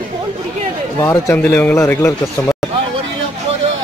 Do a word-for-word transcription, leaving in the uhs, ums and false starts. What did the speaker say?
வாரச்சந்தையில் இவங்கெல்லாம் regular customer.